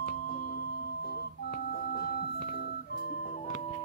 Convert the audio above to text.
(no speech)